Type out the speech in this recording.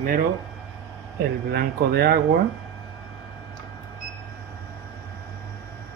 Primero el blanco de agua.